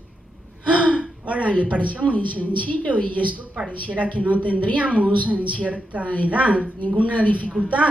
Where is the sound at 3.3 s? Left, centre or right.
Right.